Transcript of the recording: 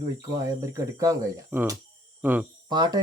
ഒഴിക്കും, അവർക്ക് എടുക്കാൻ കഴിയില്ല. പാട്ട.